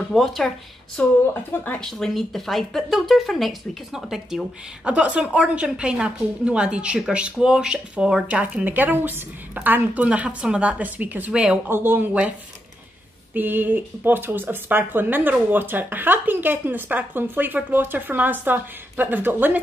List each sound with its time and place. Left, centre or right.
0.1 s speech: centre
1.0 s speech: centre
1.8 s speech: centre; by 19.6 s right